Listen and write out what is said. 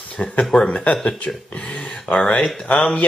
Or a manager. All right.